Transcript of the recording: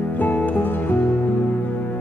(no speech)